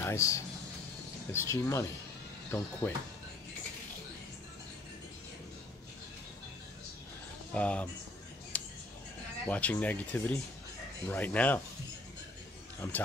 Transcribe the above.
Guys, it's Gmoney. Don't quit. Watching negativity right now. I'm